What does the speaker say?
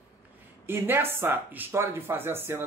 E nessa história de fazer a cena